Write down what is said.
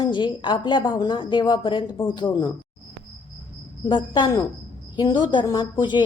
म्हणजे आपल्या भावना देवापर्यंत पोहोचवणं. भक्तांनो, हिंदू धर्मात पूजे.